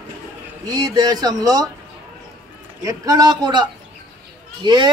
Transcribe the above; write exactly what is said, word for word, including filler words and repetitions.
ఈ దేశంలో ఎక్కడా కూడా ఏ.